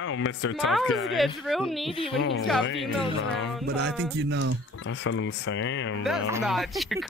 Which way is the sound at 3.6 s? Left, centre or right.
Right.